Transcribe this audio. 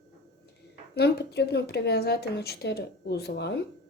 Нам потрібно прив'язати на 4 узла.